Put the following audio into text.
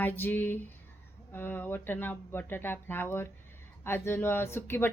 भाजी, वाटाणा, बटाटा, फ्लावर, अजून सुकी.